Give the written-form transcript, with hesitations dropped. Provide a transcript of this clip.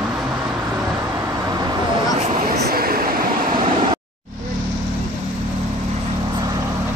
Oh, that's awesome.